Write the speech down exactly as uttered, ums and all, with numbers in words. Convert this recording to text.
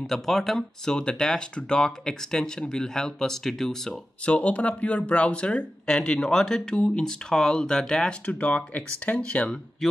the bottom. So the Dash to Dock extension will help us to do so. So open up your browser, and in order to install the Dash to Dock extension, you